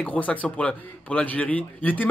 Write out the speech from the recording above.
Grosse action pour l'Algérie. Il était